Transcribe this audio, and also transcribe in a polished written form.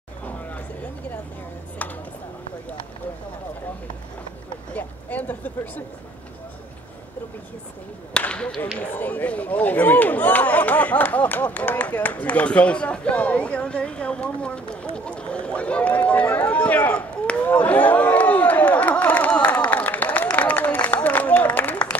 He said, let me get out there and sing a little something for y'all during halftime. Yeah, and they're the verses. It'll be his stadium. He'll own the stadium. There we go. There you go. There we go, Coach. There you go. There you go. One more. Right there. Yeah. That was so nice.